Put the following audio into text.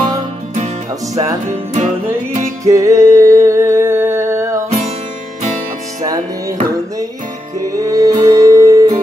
I'm standing here naked. I'm standing here naked.